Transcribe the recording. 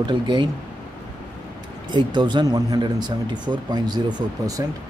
Total gain 8,174.04%.